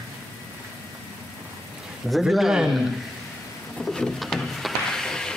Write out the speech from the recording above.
The Glen.